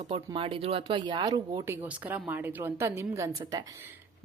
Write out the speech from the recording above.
Support ಮಾಡಿದ್ರು ಅಥವಾ ಯಾರು ವೋಟಿಗೋಸ್ಕರ ಮಾಡಿದ್ರು ಅಂತ ನಿಮ್ಗನ್ಸುತ್ತೆ?